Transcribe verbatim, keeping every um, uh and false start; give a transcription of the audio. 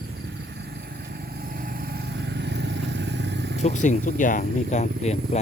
ทุกสิ่งทุกอย่างมีการเปลี่ยนแปลง